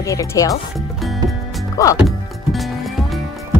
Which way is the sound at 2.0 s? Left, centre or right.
Centre.